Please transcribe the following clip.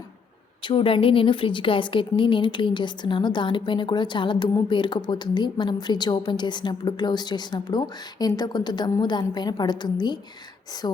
చూడండి, నేను ఫ్రిడ్జ్ గ్యాస్కెట్ని నేను క్లీన్ చేస్తున్నాను. దానిపైన కూడా చాలా దుమ్ము పేరుకుపోతుంది. మనం ఫ్రిడ్జ్ ఓపెన్ చేసినప్పుడు, క్లోజ్ చేసినప్పుడు ఎంతో కొంత దుమ్ము దానిపైన పడుతుంది. సో.